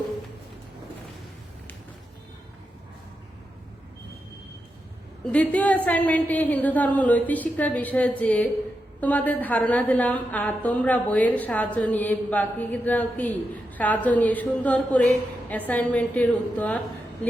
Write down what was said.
দ্বিতীয় অ্যাসাইনমেন্টে হিন্দু ধর্ম নৈতিক শিক্ষা বিষয়ে যে তোমাদের ধারণা দিলাম, আর তোমরা বইয়ের সাহায্য নিয়ে বাকি কি সাহায্য নিয়ে সুন্দর করে অ্যাসাইনমেন্টের উত্তর।